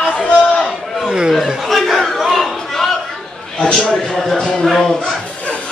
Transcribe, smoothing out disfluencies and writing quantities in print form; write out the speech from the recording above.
I tried to contact Henry Rollins.